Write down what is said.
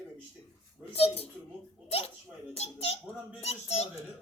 Mayıs ayı oturumu o tartışmayla açıldı. Bunun bir üst modeli.